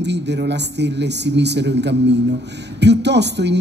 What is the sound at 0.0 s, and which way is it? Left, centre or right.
A woman's voice, right.